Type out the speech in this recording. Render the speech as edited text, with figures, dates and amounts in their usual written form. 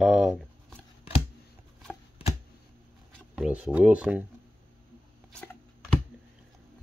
Cobb, Russell Wilson.